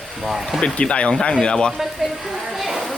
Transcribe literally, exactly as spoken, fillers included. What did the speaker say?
บ่ มันเป็นกลิ่นไอของทางเหนือบ่ มันเป็นเครื่องเทศ